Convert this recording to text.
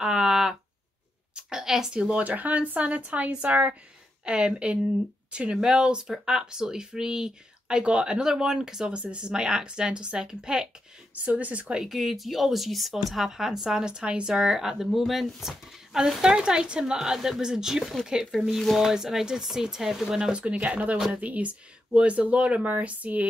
a Estée Lauder hand sanitizer in 200 mils for absolutely free. I got another one because obviously this is my accidental second pick. So this is quite good. Always useful to have hand sanitizer at the moment. And the third item that was a duplicate for me was, and I did say to everyone I was going to get another one of these, was the Laura Mercier.